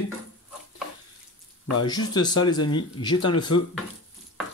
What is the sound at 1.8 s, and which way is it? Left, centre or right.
Speech, centre.